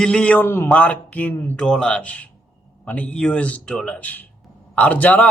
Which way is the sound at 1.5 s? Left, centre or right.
Centre.